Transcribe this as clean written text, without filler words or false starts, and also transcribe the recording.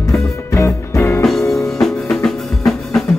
(no speech)